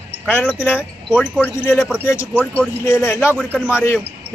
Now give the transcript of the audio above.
കേരളത്തിലെ കോഴിക്കോട് ജില്ലയിലെ, പ്രത്യേകിച്ച് കോഴിക്കോട് ജില്ലയിലെ എല്ലാ ഗുരുക്കന്മാരെയും.